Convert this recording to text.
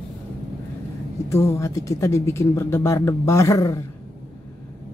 Itu hati kita dibikin berdebar-debar.